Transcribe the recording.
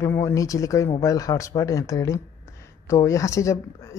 नीचे लिखा हुआ mobile hotspot and tethering. तो यहाँ से जब